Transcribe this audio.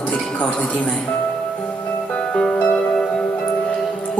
Ti ricordi di me.